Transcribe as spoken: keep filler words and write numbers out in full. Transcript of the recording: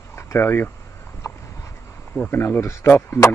to tell you. Working on a little stuff, and then.